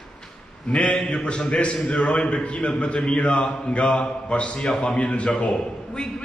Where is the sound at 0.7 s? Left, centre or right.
Left.